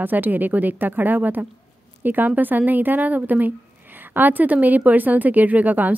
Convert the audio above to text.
सा चेहरे को देखता खड़ा हुआ था। ये काम पसंद नहीं था ना तो तुम्हें? आज से तुम मेरी पर्सनल सेक्रेटरी का काम।